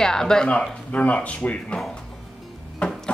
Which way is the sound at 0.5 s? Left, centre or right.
Left.